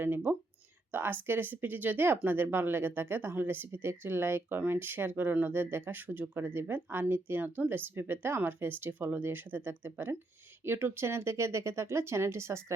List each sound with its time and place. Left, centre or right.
0.0 s speech: right